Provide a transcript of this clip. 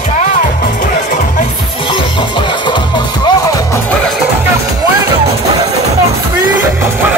¡Qué bueno! ¡Por fin!